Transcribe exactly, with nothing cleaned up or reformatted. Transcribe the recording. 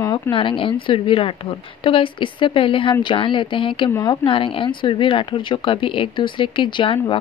मोहक नारंग एंड सुरभि राठौर। तो गाइस, इससे पहले हम जान लेते हैं कि मोहक नारंग एंड सुरभि राठौर जो कभी एक दूसरे की जान।